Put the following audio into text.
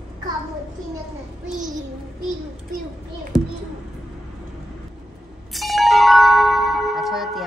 ขอหมุนทีนึงอ่ะปิ้วปิ้วปิ้วปิ้วปิ้ว เชอร์เตรียม